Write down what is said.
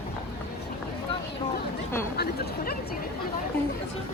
응. 아니 진짜 저녁에 찍는 예쁘긴 하겠다.